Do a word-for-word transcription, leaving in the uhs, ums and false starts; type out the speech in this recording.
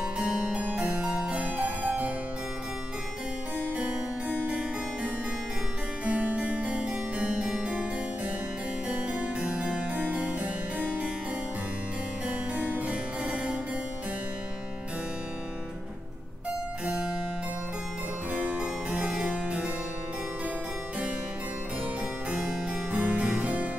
(no speech)